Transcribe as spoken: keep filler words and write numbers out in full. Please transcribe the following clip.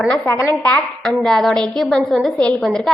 Second hand tract and அதோட equipments வந்து சேலுக்கு வந்திருக்கு.